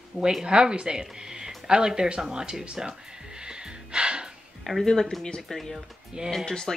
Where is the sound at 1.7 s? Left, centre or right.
Centre.